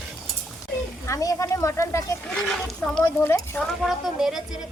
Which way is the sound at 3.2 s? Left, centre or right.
Left.